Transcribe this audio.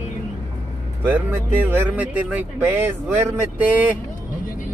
Duérmete, duérmete, no hay pez, duérmete.